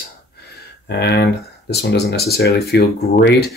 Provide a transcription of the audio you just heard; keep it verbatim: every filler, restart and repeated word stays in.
And this one doesn't necessarily feel great.